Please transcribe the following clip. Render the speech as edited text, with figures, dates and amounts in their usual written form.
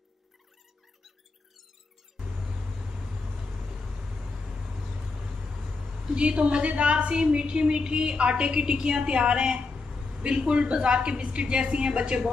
जी तो मज़ेदार सी मीठी मीठी आटे की टिक्कियाँ तैयार हैं, बिल्कुल बाज़ार के बिस्किट जैसी हैं, बच्चे बहुत।